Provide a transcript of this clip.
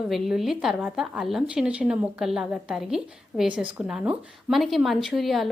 వెల్లుల్లి, తర్వాత అల్లం చిన్న చిన్న ముక్కల్లాగా తరిగి వేసేసుకున్నాను. మనకి మంచూరియాలో.